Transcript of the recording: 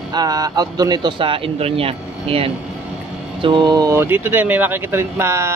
Outdoor nito sa indoor niya. Ayan. So dito din may makikita rin.